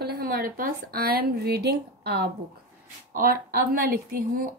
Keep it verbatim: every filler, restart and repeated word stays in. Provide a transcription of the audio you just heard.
हमारे पास I am reading a book और अब मैं लिखती हूँ।